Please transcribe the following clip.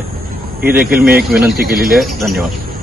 ही देखील मी एक विनंती केलेली आहे. धन्यवाद.